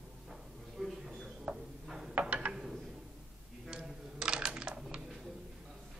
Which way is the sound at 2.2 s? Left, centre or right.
Centre.